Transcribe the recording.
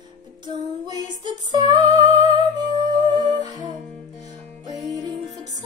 But don't waste the time you have waiting for.